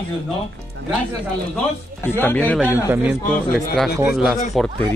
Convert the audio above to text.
Gracias a los dos. Y también el ayuntamiento les trajo las porterías.